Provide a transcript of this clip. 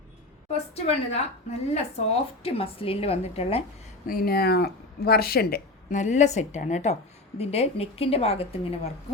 First one ഇതാ നല്ല soft മസ്ലിനിൽ വന്നിട്ടുള്ള പിന്നെ വർഷന്റെ നല്ല സെറ്റാണ് കേട്ടോ. ഇതിന്റെ നെക്കിന്റെ ഭാഗത്ത് ഇങ്ങനെ വർക്കും.